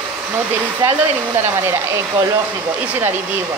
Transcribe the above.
No utilizarlo de ninguna otra manera, ecológico y sin aditivos.